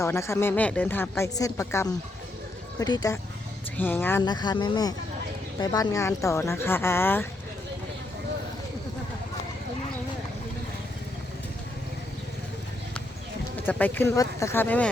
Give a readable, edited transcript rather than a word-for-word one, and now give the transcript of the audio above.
ต่อนะคะแม่แม่ๆเดินทางไปเส้นประกำ เพื่อที่จะแห่งานนะคะแม่แม่ๆ ไปบ้านงานต่อนะคะ จะไปขึ้นรถนะคะแม่แม่